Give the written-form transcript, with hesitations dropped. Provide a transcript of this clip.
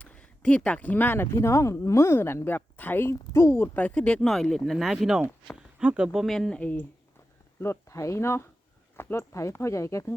ที่ตักหิมะน่ะพี่น้องมือนั่นแบบไถจูดไปคือเด็กน้อยเล่นน่ะนะพี่น้องเฮาก็บ่แม่นไอ้ รถไถเนาะ รถไถพ่อใหญ่แกถึง